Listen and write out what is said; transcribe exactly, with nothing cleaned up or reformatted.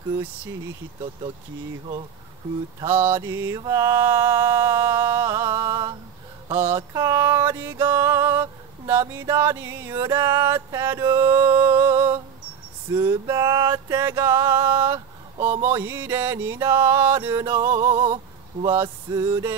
しいひとときを二人は明かりが涙に揺れてる。すべてが思い出になるの忘れ。